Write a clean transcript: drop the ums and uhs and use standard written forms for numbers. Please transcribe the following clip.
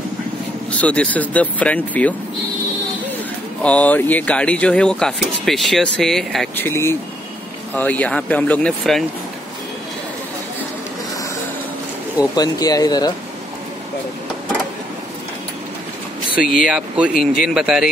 So this is the front view. और ये गाड़ी जो है वो काफ़ी स्पेशियस है एक्चुअली। यहाँ पे हम लोग ने फ्रंट ओपन किया है ज़रा। सो ये आपको इंजन बता रहे।